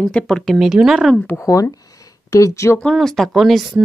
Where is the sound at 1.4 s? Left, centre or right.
Left.